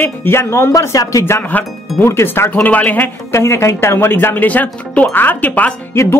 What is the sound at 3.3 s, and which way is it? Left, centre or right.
Speech, left.